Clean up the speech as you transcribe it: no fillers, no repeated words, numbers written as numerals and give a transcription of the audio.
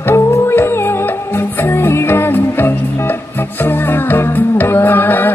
午夜醉人的香吻。